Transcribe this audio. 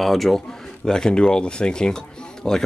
Module that can do all the thinking, like